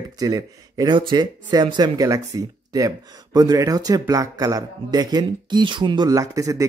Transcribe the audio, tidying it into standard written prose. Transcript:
মেগাপিক্সেলের। এটা হচ্ছে Samsung Galaxy tab. বন্ধুরা, এটা হচ্ছে ব্ল্যাক কালার, দেখেন কি সুন্দর লাগতেছে।